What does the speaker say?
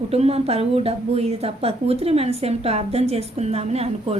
కుటుంబం, పరువు, డబ్బు ఇది తప్ప కూతురి మనసేమిటో అర్థం చేసుకుందామని అనుకోడు.